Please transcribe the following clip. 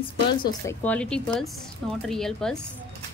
Pearls వస్తాయి, quality pearls, not real pearls.